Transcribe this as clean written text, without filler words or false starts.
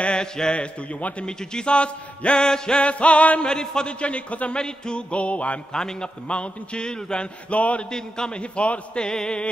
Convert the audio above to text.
Yes, yes. Do you want to meet your Jesus? Yes, yes. I'm ready for the journey 'cause I'm ready to go. I'm climbing up the mountain, children. Lord, I didn't come here for to stay.